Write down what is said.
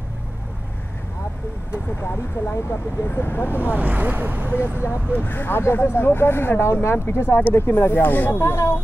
आप जैसे गाड़ी चलाएं तो आप जैसे कट मारेंगे तो उसकी वजह से यहाँ पे आप जैसे स्लो कर दी ना डाउन मैम, पीछे से आके देखिए मेरा क्या हुआ। बता रहा हूँ।